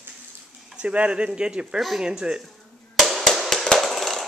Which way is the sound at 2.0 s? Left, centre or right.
Centre.